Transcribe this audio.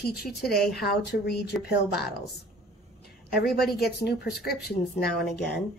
Teach you today how to read your pill bottles. Everybody gets new prescriptions now and again.